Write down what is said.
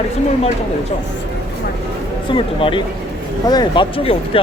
20마리 정도 되죠? 22마리. 사장님, 맛조개 어떻게